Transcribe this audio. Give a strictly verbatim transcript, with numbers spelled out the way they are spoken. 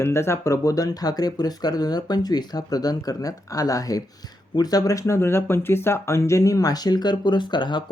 यंदाचा प्रबोधन ठाकरे पुरस्कार दोन हजार पंचवीस हा प्रदान करण्यात आला आहे. पुढचा प्रश्न, दोन हजार पंचवीसचा अंजनी माशेलकर पुरस्कार हा.